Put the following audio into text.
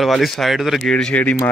वाली साइड उधर gate shade ही मार।